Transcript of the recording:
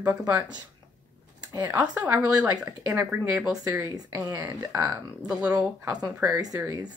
Book a bunch. And also, I really like Anne of Green Gables series and the Little House on the Prairie series.